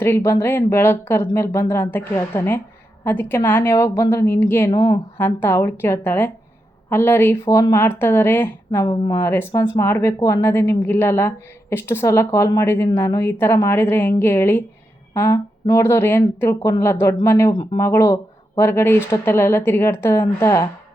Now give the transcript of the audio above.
ಬಂದರೆ ಏನು ಬೆಳಕು ಕರೆದ್ಮೇಲೆ ಬಂದ್ರ ಅಂತ ಕೇಳ್ತಾನೆ. ಅದಕ್ಕೆ ನಾನು ಯಾವಾಗ ಬಂದರೆ ನಿನಗೇನು ಅಂತ ಅವಳು ಕೇಳ್ತಾಳೆ. ಅಲ್ಲ ರೀ, ಫೋನ್ ಮಾಡ್ತಾಯಿದ್ದಾರೆ, ನಾವು ರೆಸ್ಪಾನ್ಸ್ ಮಾಡಬೇಕು ಅನ್ನೋದೇ ನಿಮಗಿಲ್ಲಲ್ಲ, ಎಷ್ಟು ಸಲ ಕಾಲ್ ಮಾಡಿದ್ದೀನಿ ನಾನು, ಈ ಥರ ಮಾಡಿದರೆ ಹೆಂಗೆ ಹೇಳಿ? ನೋಡಿದವ್ರು ಏನು ತಿಳ್ಕೊಳಲ್ಲ, ದೊಡ್ಡ ಮನೆ ಮಗಳು ಹೊರಗಡೆ ಇಷ್ಟೊತ್ತಲ್ಲೆಲ್ಲ ತಿರುಗಾಡ್ತದಂತ.